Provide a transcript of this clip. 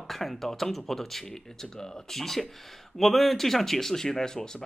看到张竹坡的这个局限。我们就像解释学来说，是吧？